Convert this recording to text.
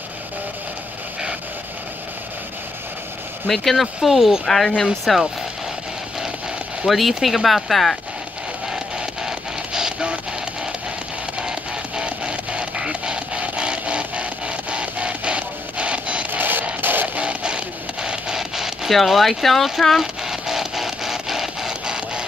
Making a fool out of himself. What do you think about that? Do y'all like Donald Trump?